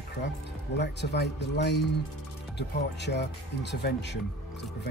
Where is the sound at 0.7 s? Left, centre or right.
Left.